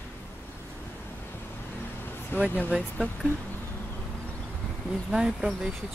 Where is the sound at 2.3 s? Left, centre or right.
Left.